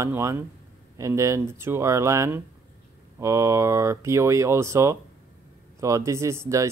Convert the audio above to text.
One, and then the two are LAN or PoE also. So this is the